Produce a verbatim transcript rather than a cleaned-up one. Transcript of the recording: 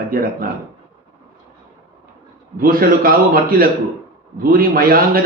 పద్యరత్నాలు. భూషలు కావు మర్త్యులకు భూరి మయాంగద.